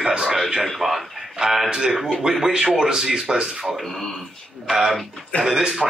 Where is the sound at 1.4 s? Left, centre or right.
Centre.